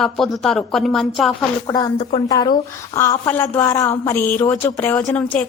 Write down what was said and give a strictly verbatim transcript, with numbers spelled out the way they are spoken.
పొందుతారు. కొన్ని మంచి ఆఫర్లు కూడా అందుకుంటారు. ఆ ఆఫర్ల ద్వారా మరి ఈ రోజు ప్రయోజనం చే.